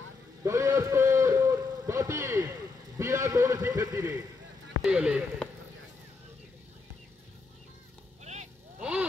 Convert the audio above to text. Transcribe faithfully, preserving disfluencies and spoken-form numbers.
ଦଳୀୟ ସ୍କୋର ବତିଶ ବିନା କୌଣସି କ୍ଷତିରେ। ହେଇଗଲେ। ହଁ।